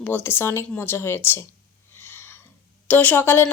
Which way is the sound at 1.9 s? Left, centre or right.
Left.